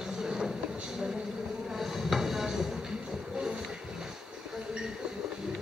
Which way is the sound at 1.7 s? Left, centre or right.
Centre.